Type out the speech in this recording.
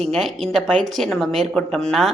இந்த பயிற்சியை நம்ம மேற்கொண்டோம்னா.